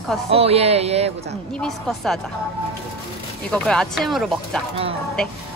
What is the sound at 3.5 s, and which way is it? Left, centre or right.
A woman's voice, centre.